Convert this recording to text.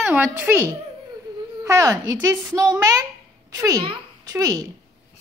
Or tree? 하연, is it snowman? Tree. Tree.